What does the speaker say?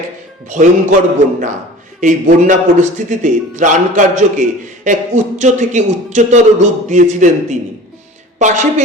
ভয়ঙ্কর বন্যা। এই বন্যা পরিস্থিতিতে ত্রাণ কার্যকে এক উচ্চ থেকে উচ্চতর রূপ দিয়েছিলেন তিনি। পাশে।